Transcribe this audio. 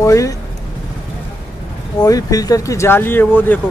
Oil filter की जाली है वो देखो।